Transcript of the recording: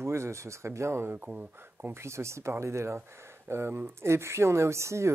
Joueuse, ce serait bien qu'on puisse aussi parler d'elle, hein. Et puis on a aussi